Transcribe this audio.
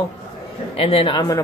And then I'm going to